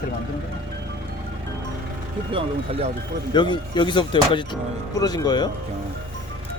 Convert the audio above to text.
만드는 거야. 피부장 너무 달려가지고 부러진 거야. 여기서부터 여기까지 쭉 부러진 거예요? 이렇게.